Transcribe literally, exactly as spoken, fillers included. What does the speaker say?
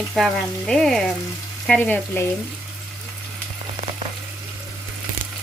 இப்போ வந்து கறிவேப்பிலையும்.